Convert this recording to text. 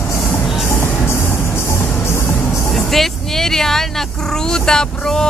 Здесь нереально круто просто.